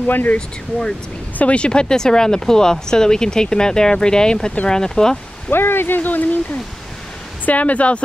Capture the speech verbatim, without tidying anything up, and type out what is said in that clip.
Wanders towards me. So we should put this around the pool so that we can take them out there every day and put them around the pool. Where are they gonna go in the meantime? Sam is also